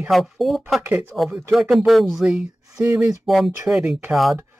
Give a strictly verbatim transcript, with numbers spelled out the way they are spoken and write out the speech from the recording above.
We have four packets of Dragon Ball Z Series one trading card.